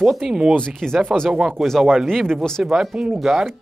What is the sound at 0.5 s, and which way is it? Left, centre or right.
Speech, centre.